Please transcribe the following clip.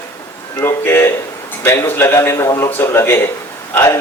लोग के बैंगल्स लगाने में हम लोग सब लगे हैं। आज।